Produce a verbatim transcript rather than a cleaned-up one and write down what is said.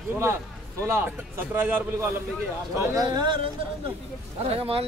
सोलह सोलह सत्रह हजार रुपये को आलम लेके यार।